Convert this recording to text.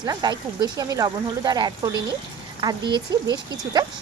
তাই খুব বেশি আমি লবণ হলুদ আর অ্যাড করিনি। আর দিয়েছি বেশ কিছুটা।